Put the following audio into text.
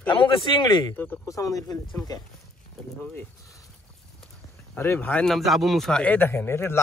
আমাকে চিংড়ি তো খোসা মন্দির ফেলেছেন কে? তাহলে হবে। আরে ভাইয়ের নাম যে আবু মুসা। এই দেখেন, এটা।